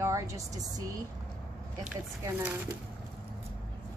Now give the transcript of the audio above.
Are just to see if it's gonna.